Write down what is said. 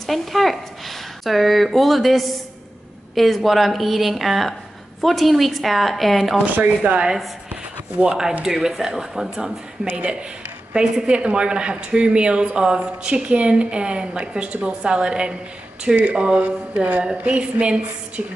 And carrots. So all of this is what I'm eating at 14 weeks out, and I'll show you guys what I do with it, like once I've made it. Basically at the moment I have 2 meals of chicken and like vegetable salad and 2 of the beef mince, chicken.